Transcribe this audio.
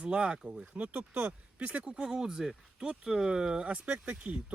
Злакових. Ну, тобто, після кукурудзи тут аспект такий.